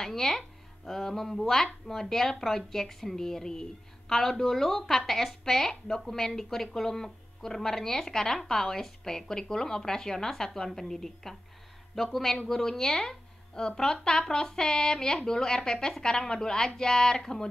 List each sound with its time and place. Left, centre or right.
0.0 s a woman's voice: centre